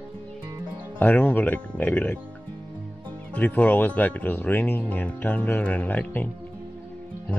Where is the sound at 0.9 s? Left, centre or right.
Centre.